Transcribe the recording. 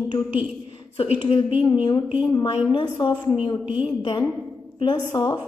Into t. So it will be mu t minus of mu t, then plus of.